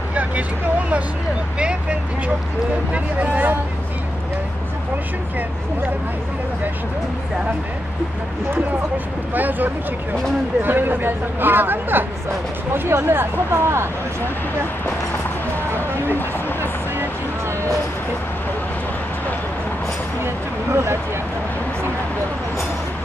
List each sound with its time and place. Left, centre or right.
0.1 s speech: right
8.9 s speech: right
15.7 s a sound: right
16.2 s a sound: left
16.9 s vehicle: right
20.7 s speech: right